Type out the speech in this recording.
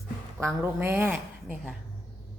กวางลูกแม่นี่ค่ะ